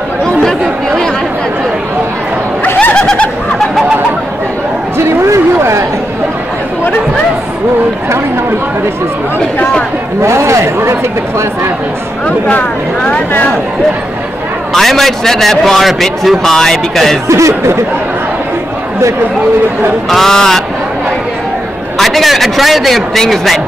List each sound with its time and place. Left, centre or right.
0.4 s chatter: centre
2.8 s bird: left
4.9 s a sound: right
10.2 s speech: right
12.3 s speech: left
14.7 s a man's voice: centre
17.3 s speech: right
20.1 s speech: centre
21.9 s a man's voice: centre